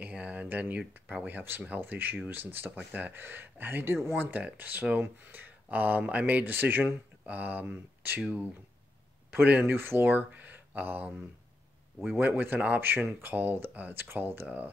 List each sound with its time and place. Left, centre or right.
0.0 s a sound: right
0.7 s speech: right
9.3 s speech: right